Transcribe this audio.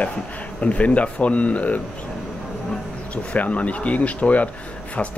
Und wenn davon, sofern man nicht gegensteuert, fast